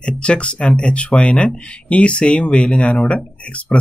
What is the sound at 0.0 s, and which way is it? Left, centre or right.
Speech, left.